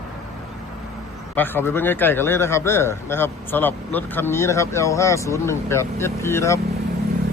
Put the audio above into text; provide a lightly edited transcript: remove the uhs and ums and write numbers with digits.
ไปเข้าไปเบิ่งใกล้ๆกันเลยนะครับเด้อนะครับสำหรับรถคันนี้นะครับ L5018 SP นะครับ